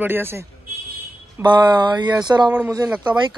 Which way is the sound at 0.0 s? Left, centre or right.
Centre.